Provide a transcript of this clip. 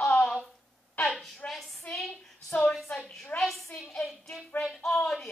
Of addressing. So it's addressing a different audience.